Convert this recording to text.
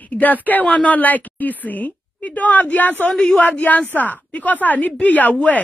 Does K1 not like kissing? We don't have the answer. Only you have the answer. Because I need bí ìyàwó ẹ̀.